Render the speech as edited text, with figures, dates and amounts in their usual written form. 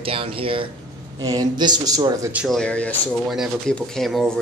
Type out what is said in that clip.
Down here, and this was sort of the chill area, so whenever people came over,